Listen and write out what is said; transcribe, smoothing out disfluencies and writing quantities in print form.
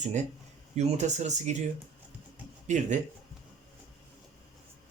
Üstüne yumurta sarısı giriyor. Bir de